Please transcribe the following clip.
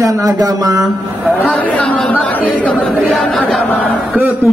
Agama Hari Amal Bakti Kementerian Agama ke.